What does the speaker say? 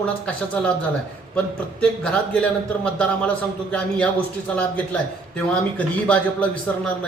कोणाचा कशाचा लाभ झाला आहे, पण प्रत्येक घरात गेल्यानंतर मतदार आम्हाला सांगतो की आम्ही या गोष्टीचा लाभ घेतला आहे, तेव्हा आम्ही कधीही भाजपला विसरणार नाही.